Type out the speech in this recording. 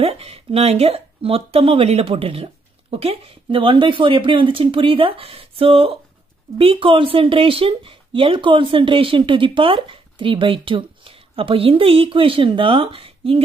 நான் இங்கே மொத்தமாக வெளியில் போட்டுடுறேன். ஓகே, இந்த 1/4 எப்படி வந்துச்சுன்னு புரியுதா? So B concentration L concentration to the power 3/2. அப்போ இந்த ஈக்குவேஷன் தான் இங்கே.